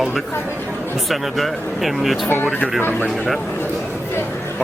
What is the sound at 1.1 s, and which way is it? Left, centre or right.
Speech, centre.